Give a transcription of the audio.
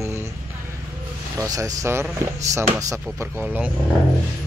Prosesor sama subwoofer kolong.